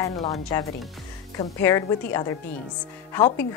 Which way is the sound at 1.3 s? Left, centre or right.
Centre.